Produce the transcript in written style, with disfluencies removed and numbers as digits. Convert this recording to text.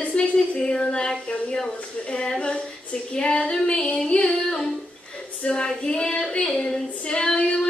This makes me feel like I'm yours forever. Together, me and you. So I give in and tell you.